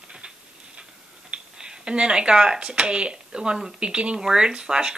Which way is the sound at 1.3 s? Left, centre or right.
Right.